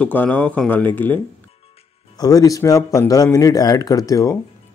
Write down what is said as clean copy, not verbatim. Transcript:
सुखाना और खंगालने के लिए। अगर इसमें आप 15 मिनट ऐड करते हो।